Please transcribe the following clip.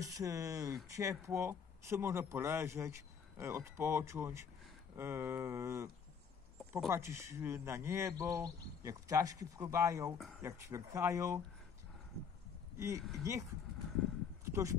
Jest ciepło, co można poleżeć, odpocząć, popatrzeć na niebo, jak ptaszki fruwają, jak ćwierkają. I niech ktoś